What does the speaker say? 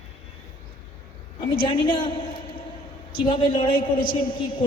আমি জানি না কিভাবে লড়াই করেছেন, কি।